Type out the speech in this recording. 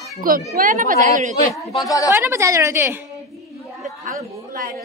कोई ना बजा रहे थे, कोई ना बजा रहे थे।